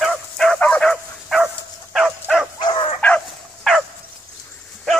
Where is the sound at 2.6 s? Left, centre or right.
Left.